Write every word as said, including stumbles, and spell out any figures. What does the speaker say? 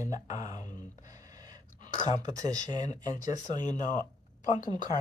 Um, competition. And just so you know, Buncombe.